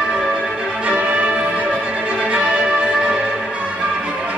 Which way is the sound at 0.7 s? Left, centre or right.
Right.